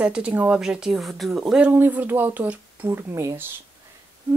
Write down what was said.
Eu tinha o objetivo de ler um livro do autor por mês.